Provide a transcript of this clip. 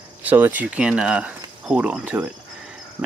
so that you can hold on to it.